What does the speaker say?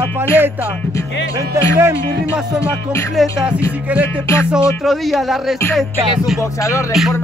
Paleta. ¿Me entendés? Mis rimas son más completas y si querés te paso otro día la receta. Él es un boxeador de forma.